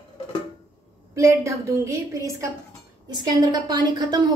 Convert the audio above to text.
Plate ढक दूंगी। फिर इसके अंदर का पानी खत्म हो।